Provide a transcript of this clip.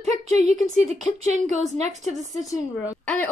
Picture, you can see the kitchen goes next to the sitting room, and it